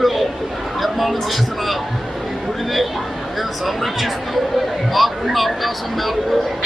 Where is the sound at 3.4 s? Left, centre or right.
Centre.